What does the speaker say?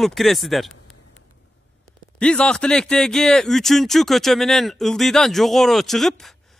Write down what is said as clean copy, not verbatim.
Киресиздер. Биз Ак Тилектеги үчүнчү көчө менен ылдыйдан жогору чыгып.